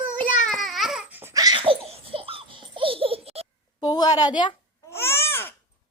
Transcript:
പോവാ ആരാധ്യ.